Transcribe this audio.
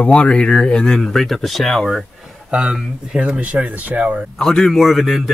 Water heater and then rigged up a shower. Here, let me show you the shower. I'll do more of an in-depth.